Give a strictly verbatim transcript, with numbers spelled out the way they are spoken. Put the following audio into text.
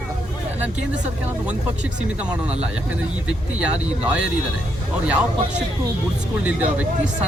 ನಾನು ಕೇಂದ್ರ ಸರ್ಕಾರ ಒಂದು ಪಕ್ಷಕ್ಕೆ ಸೀಮಿತ ಮಾಡೋಣಲ್ಲ. ಯಾಕಂದರೆ ಈ ವ್ಯಕ್ತಿ ಯಾರು, ಈ ಲಾಯರ್ ಇದ್ದಾರೆ, ಅವ್ರು ಯಾವ ಪಕ್ಷಕ್ಕೂ ಗುರುತಿಸ್ಕೊಂಡಿದ್ದ ವ್ಯಕ್ತಿ.